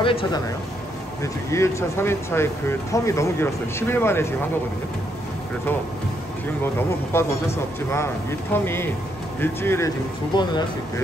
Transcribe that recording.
3회차잖아요. 근데 지금 2회차, 3회차의 그 텀이 너무 길었어요. 10일 만에 지금 한 거거든요. 그래서 지금 뭐 너무 바빠서 어쩔 수 없지만 이 텀이 일주일에 지금 두 번은 할 수 있게.